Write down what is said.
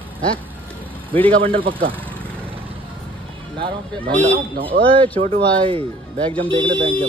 हैं? बीड़ी का बंडल पक्का। ओए छोटू भाई बैक जंप देख ले, बैक जंप।